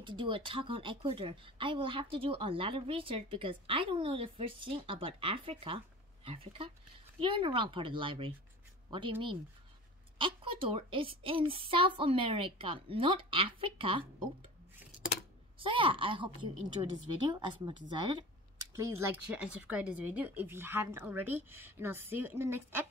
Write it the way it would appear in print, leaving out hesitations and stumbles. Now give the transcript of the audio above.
To do a talk on Ecuador, I will have to do a lot of research because I don't know the first thing about Africa. Africa? You're in the wrong part of the library. What do you mean? Ecuador is in South America, not Africa. Oh. So yeah, I hope you enjoyed this video as much as I did. Please like, share, and subscribe to this video if you haven't already, and I'll see you in the next episode.